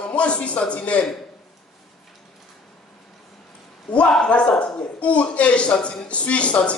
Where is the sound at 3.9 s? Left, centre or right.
Left.